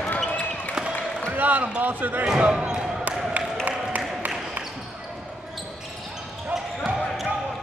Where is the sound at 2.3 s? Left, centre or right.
Right.